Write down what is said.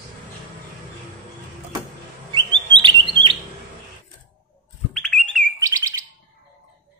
(no speech)